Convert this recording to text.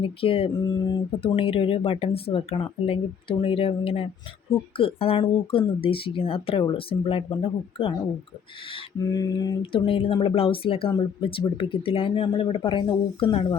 എനിക്ക് ഇപ്പോൾ തുണിയിലൊരു ബട്ടൺസ് വെക്കണം, അല്ലെങ്കിൽ തുണിയിൽ ഇങ്ങനെ ഹുക്ക്, അതാണ് ഊക്കെന്ന് ഉദ്ദേശിക്കുന്നത്. അത്രയേ ഉള്ളൂ. സിമ്പിളായിട്ട് പറഞ്ഞാൽ ഹുക്കാണ് ഊക്ക്. തുണിയിൽ നമ്മൾ ബ്ലൗസിലൊക്കെ നമ്മൾ വെച്ച് പിടിപ്പിക്കത്തില്ലേ, അതിന് നമ്മളിവിടെ പറയുന്ന ഊക്കെന്നാണ്.